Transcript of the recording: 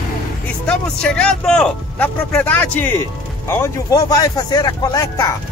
Estamos chegando na propriedade onde o vô vai fazer a coleta.